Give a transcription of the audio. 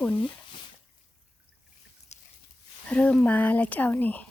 ฝนเริ่มมาแล้วเจ้านี่